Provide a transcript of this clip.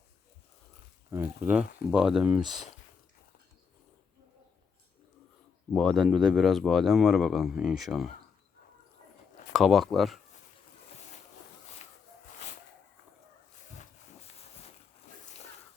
Evet, bu da bademimiz. Bademde de biraz badem var bakalım inşallah. Kabaklar.